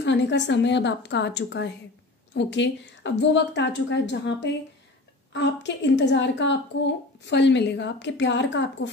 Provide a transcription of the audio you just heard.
खाने का समय अब आपका आ चुका है। ओके, अब वो वक्त आ चुका है जहाँ पे आपके इंतज़ार का आपको फल मिलेगा, आपके प्यार का आपको।